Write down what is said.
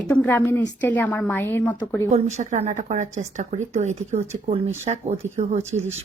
একদম গ্রামীণ স্টাইলে আমার মায়ের মতো করে কলমি শাক রান্নাটা করার চেষ্টা করি। তো এদিকে হচ্ছে কলমি শাক, ওদিকে হচ্ছে ইলিশ।